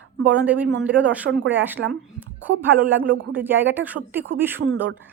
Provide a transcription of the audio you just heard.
বনদেবীর মন্দিরও দর্শন করে আসলাম। খুব ভালো লাগলো ঘুরে, জায়গাটা সত্যি খুবই সুন্দর।